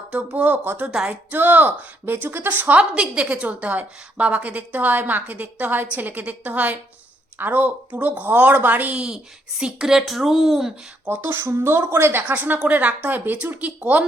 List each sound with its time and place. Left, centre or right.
0.1 s a woman's voice: right
0.9 s speech: centre
1.3 s a woman's voice: right
2.9 s a woman's voice: centre
8.9 s speech: centre
11.1 s a woman's voice: right